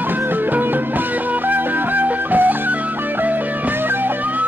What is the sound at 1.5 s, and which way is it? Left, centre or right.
Music, right.